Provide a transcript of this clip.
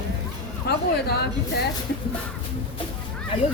바보에다 밑에.